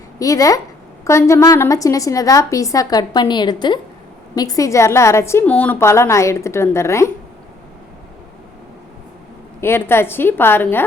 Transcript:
இதை கொஞ்சமாக நம்ம சின்ன சின்னதாக பீஸாக கட் பண்ணி எடுத்து மிக்சி ஜாரில் அரைச்சி 3 பாலாக நான் எடுத்துகிட்டு வந்துடுறேன். எடுத்தாச்சு பாருங்கள்.